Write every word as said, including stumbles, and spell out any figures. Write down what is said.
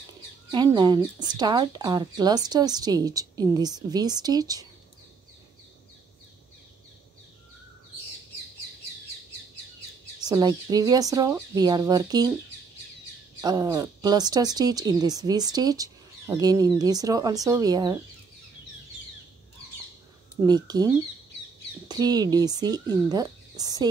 And then start our cluster stitch in this V stitch. So like previous row, we are working a cluster stitch in this V stitch. Again in this row also we are making three D C in the same.